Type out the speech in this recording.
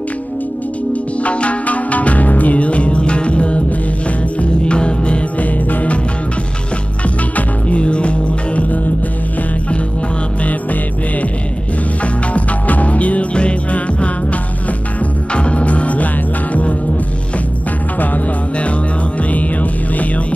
You love me like you love me, baby. You wanna love me like you want me, baby. You break my heart like the world falling down on me, on me, on